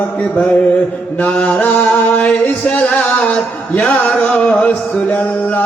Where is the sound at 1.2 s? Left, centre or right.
Left.